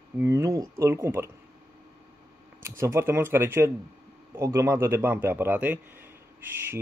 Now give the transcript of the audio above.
Nu îl cumpăr. Sunt foarte mulți care cer o grămadă de bani pe aparate și